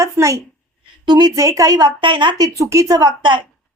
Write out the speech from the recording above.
नाही. तुम्ही जे काही वागताय ना ते चुकीचं वागताय.